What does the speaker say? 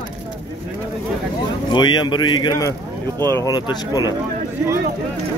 Bo'yi ham 1.20 yuqori holatda chiqib qoladi.